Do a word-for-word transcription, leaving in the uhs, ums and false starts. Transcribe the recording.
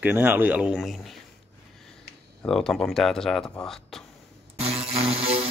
Nehän oli alumiini. Katsotaanpa, mitä tässä tapahtuu.